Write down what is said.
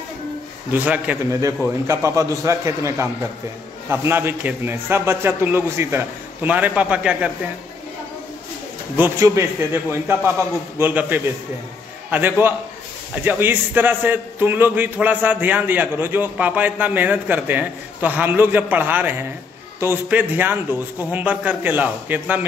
दूसरा खेत में। देखो इनका पापा दूसरा खेत में काम करते हैं, अपना भी खेत नहीं। सब बच्चा तुम लोग उसी तरह। तुम्हारे पापा क्या करते हैं? गुपचुप बेचते हैं। देखो इनका पापा गोलगप्पे बेचते हैं। और देखो जब इस तरह से तुम लोग भी थोड़ा सा ध्यान दिया करो, जो पापा इतना मेहनत करते हैं तो हम लोग जब पढ़ा रहे हैं तो उस पर ध्यान दो, उसको होमवर्क करके लाओ कितना।